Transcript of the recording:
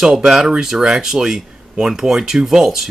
Cell batteries, they're actually 1.2 volts.